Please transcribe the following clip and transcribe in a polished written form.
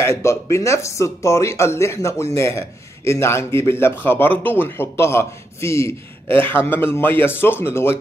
الضرب بنفس الطريقة اللي إحنا قلناها، ان هنجيب اللبخة برضو ونحطها في حمام المية السخن اللي هو.